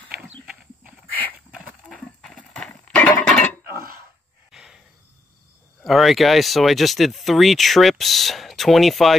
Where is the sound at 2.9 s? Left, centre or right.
Centre.